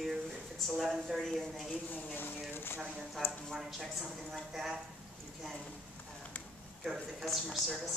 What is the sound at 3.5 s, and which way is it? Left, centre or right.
Speech, centre.